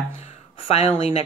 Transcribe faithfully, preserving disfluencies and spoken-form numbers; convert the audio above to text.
Finally, next.